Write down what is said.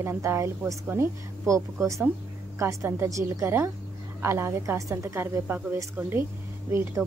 తగినంత ఆయిల్ పోసుకొని పోపు కోసం కాస్తంత జీలకర్ర, అలాగే కాస్తంత కరివేపాకు వేసుకోండి. వీటితో